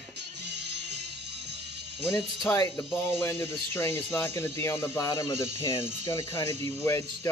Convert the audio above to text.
When it's tight, the ball end of the string is not going to be on the bottom of the pin. It's going to kind of be wedged